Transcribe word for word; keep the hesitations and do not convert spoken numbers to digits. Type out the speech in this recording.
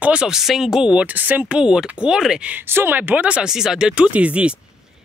Because of single word, simple word, quarrel. So my brothers and sisters, the truth is this.